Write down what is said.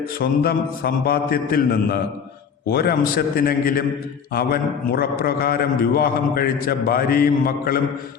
സ്വന്തം സമ്പാദ്യത്തിൽ നിന്ന് ഒരംശത്തിനെങ്കിലും അവൻ മുറപ്രകാരം വിവാഹം കഴിച്ച ഭാര്യയും മക്കളും.